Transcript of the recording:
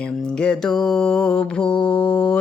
ഗതോ.